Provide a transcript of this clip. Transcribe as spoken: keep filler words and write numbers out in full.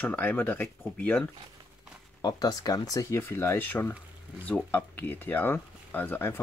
Schon einmal direkt probieren, ob das Ganze hier vielleicht schon so abgeht, ja. Also einfach